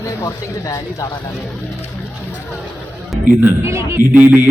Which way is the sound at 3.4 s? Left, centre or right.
Right.